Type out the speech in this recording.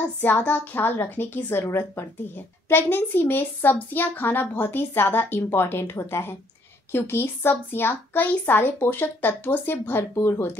ज़्यादा ख्याल रखने की ज़रूरत पड़ती है। प्रेगनेंसी में सब्जियां खाना बहुत ही ज़्यादा इम्पॉर्टेंट होता है, क्योंकि सब्जियां कई सारे पोषक तत्वों से भरपूर होती।